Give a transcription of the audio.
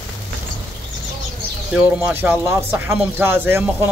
طيور ما شاء الله بصحة ممتازة. يم أخونا.